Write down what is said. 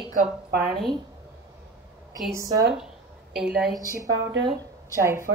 Cup પાણી, કેસર, એલાયચી powder, જાયફળ.